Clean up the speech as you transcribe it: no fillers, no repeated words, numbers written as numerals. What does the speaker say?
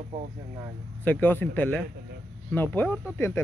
No puedo hacer nada. Se quedó sin teléfono. No puedo, no tiene teléfono.